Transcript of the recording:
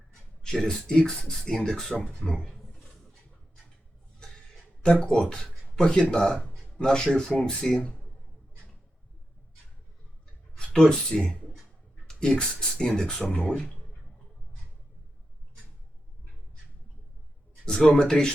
Через x з індексом 0. Так от, похідна нашої функції в точці x з індексом 0 з геометричною